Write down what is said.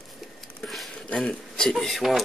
And well,